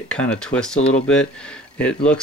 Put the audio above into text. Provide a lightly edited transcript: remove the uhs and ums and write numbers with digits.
It kind of twists a little bit. It looks